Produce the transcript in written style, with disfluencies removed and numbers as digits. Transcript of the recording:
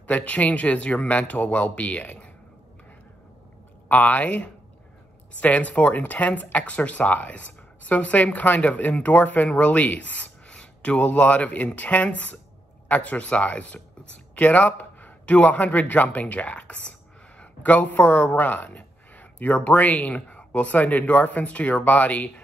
That changes your mental well-being. I stands for intense exercise. So same kind of endorphin release. Do a lot of intense exercise. Get up, do 100 jumping jacks. Go for a run. Your brain will send endorphins to your body.